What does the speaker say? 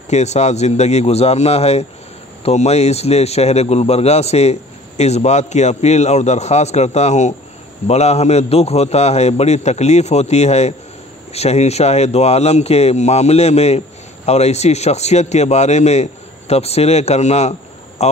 के साथ ज़िंदगी गुजारना है। तो मैं इसलिए शहर गुलबर्गा से इस बात की अपील और दरख्वास्त करता हूँ। बड़ा हमें दुख होता है, बड़ी तकलीफ़ होती है शहंशाह दो आलम के मामले में और ऐसी शख्सियत के बारे में तबसरे करना।